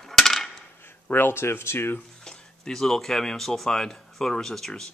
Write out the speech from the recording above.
relative to these little cadmium sulfide photoresistors.